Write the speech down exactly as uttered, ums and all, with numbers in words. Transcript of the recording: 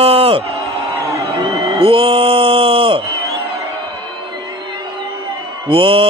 우와! 우와!